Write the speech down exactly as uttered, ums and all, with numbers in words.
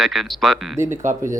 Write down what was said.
Seconds button. దీన్ని copy.